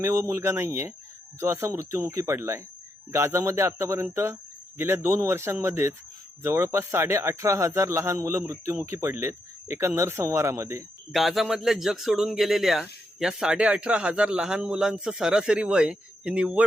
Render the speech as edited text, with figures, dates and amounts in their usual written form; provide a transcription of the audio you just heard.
एकमेव मुलगा नाही आहे जो असा मृत्युमुखी पडलाय. गाझामध्ये आत्तापर्यंत गेल्या 2 वर्षांमध्येच जवळपास 18,500 लहान मुलं मृत्युमुखी पडलेत एका नरसंहारामध्ये. गाझामधल्या जग सोडून गेलेल्या या 18,500 लहान मुलांचं सरासरी वय हे निव्वळ.